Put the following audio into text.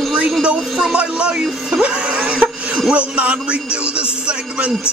Ring though for my life! Will not redo this segment!